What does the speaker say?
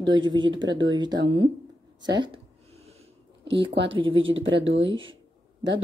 2 dividido para 2 dá 1, certo? E 4 dividido para 2 dá